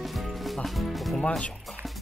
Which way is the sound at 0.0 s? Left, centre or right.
Centre.